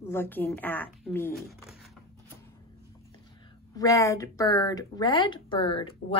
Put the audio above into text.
looking at me. Red bird, red bird, what